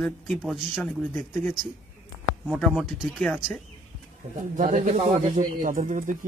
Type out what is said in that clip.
কি পজিশন এগুলি দেখতে গেছি, মোটামুটি ঠিকই আছে। যাদের বিরুদ্ধে অভিযোগ, তাদের বিরুদ্ধে কি?